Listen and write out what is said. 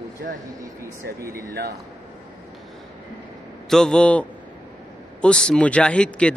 तो वो उस मुजाहिद के।